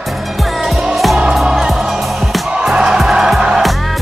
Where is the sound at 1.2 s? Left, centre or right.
Centre.